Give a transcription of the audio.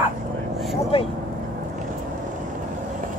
Champagne.